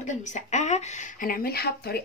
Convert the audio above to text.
المسقعه هنعملها بطريقة.